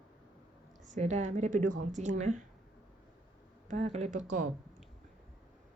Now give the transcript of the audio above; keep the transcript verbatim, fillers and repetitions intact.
เสียดายไม่ได้ไปดูของจริงนะ ป้าก็เลยประกอบ